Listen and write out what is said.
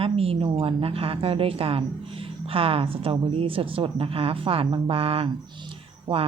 มีนวลนะคะ ก็ด้วยการ ผ่าสตรอเบอรี่สดๆนะคะ ฝานบางๆ วาง